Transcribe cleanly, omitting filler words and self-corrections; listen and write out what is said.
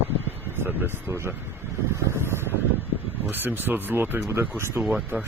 Це десь теж 800 злотих буде коштувати. Так.